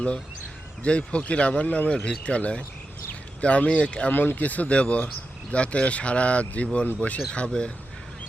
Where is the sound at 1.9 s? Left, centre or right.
Left.